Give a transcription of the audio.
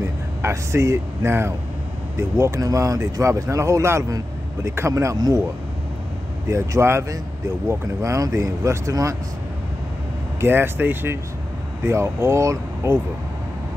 I see it now. They're walking around, they're driving. It's not a whole lot of them, but they're coming out more. They're driving, they're walking around, they're in restaurants, gas stations. They are all over.